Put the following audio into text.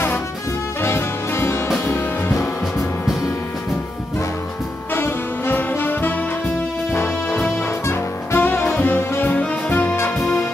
(no speech)